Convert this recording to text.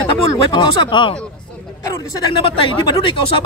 Tabol, way pagkausab. Oh. Karon kasi nang namatay, di ba dunay kausaban?